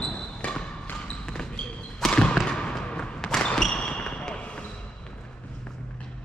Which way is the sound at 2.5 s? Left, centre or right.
Centre.